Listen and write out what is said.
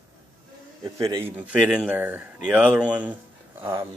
If it even fit in there. The other one, I'm